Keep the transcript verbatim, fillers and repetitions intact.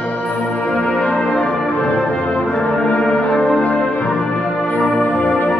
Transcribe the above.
(no speech)